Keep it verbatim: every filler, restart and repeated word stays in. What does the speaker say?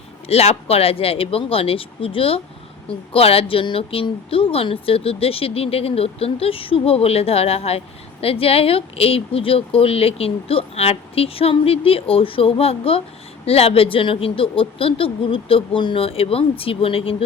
লাভ করা যায় এবং গণেশ পুজো করার জন্য কিন্তু গণেশ চতুর্দশীর দিনটা কিন্তু অত্যন্ত শুভ বলে ধরা হয়। তা যাই হোক, এই পুজো করলে কিন্তু আর্থিক সমৃদ্ধি ও সৌভাগ্য লাভের জন্য কিন্তু অত্যন্ত গুরুত্বপূর্ণ এবং জীবনে কিন্তু।